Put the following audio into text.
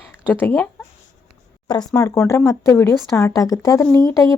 ಜೊತೆಗೆ ಪ್ರೆಸ್ ಮಾಡಿಕೊಂಡ್ರೆ ಮತ್ತೆ ವಿಡಿಯೋ ಸ್ಟಾರ್ಟ್ ಆಗುತ್ತೆ. ಅದನ್ನು ನೀಟಾಗಿ.